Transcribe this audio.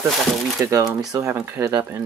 This like a week ago and we still haven't cut it up and